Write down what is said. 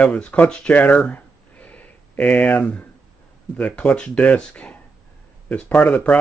Is clutch chatter, and the clutch disc is part of the